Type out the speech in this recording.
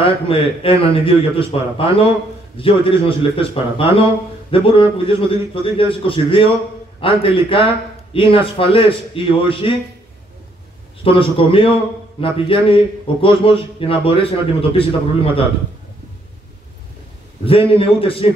Έχουμε έναν ή δύο γιατρούς παραπάνω, δύο ή τρεις νοσηλευτές παραπάνω. Δεν μπορούμε να κουβεντιάζουμε το 2022 αν τελικά είναι ασφαλές ή όχι στο νοσοκομείο να πηγαίνει ο κόσμος για να μπορέσει να αντιμετωπίσει τα προβλήματά του. Δεν είναι ούτε σύγχρονο.